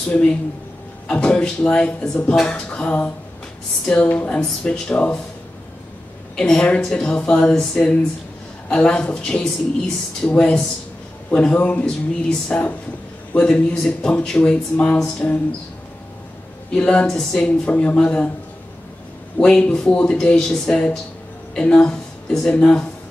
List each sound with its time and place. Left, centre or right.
0.1 s speech: centre
4.4 s speech: centre
6.3 s speech: centre
16.7 s speech: centre
19.3 s a woman's voice: centre